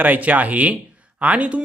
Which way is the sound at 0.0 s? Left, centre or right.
Right.